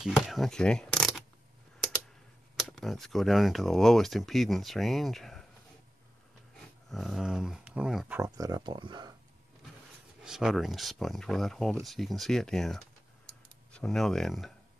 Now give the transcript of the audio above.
Okay. Let's go down into the lowest impedance range. What am I going to prop that up on? Soldering sponge. Will that hold it so you can see it? Yeah. So now then,